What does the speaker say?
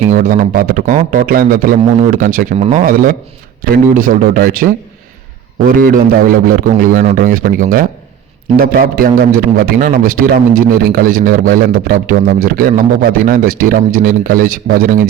வீடு தான் நம்ம பார்த்துட்ருக்கோம். டோட்டலாக இந்த இடத்துல 3 வீடு கன்ஸ்ட்ரக்ஷன் பண்ணோம். அதில் 2 வீடு சோல்ட் அவுட் ஆயிடுச்சு. ஒரு வீடு வந்து அவைலபிளாக இருக்குது. உங்களுக்கு வேணுன்றவங்க யூஸ் பண்ணிக்கோங்க. இந்த ப்ராப்பர்ட்டி எங்கே அமைஞ்சிருக்குன்னு பார்த்தீங்கன்னா நம்ம ஸ்ரீராம் இன்ஜினியரிங் காலேஜ் நியர்பையில் இந்த ப்ராப்பர்ட்டி வந்து அமைஞ்சிருக்கு. நம்ம பார்த்தீங்கன்னா இந்த ஸ்ரீராம் இன்ஜினியரிங் காலேஜ், பஜ்ரங்.